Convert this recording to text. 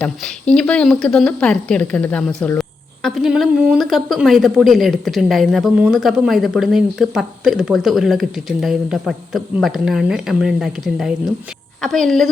ഇനിയിപ്പോൾ നമുക്കിതൊന്ന് പരത്തിയെടുക്കേണ്ട താമസമുള്ളൂ. അപ്പം നമ്മൾ 3 കപ്പ് മൈദപ്പൊടിയല്ലേ എടുത്തിട്ടുണ്ടായിരുന്നത്. അപ്പോൾ 3 കപ്പ് മൈദപ്പൊടിയിൽ നിന്ന് എനിക്ക് 10 ഇതുപോലത്തെ ഉരുള കിട്ടിയിട്ടുണ്ടായിരുന്നു. 10 ബട്ടണാണ് നമ്മൾ ഉണ്ടാക്കിയിട്ടുണ്ടായിരുന്നു. അപ്പോൾ എല്ലതും.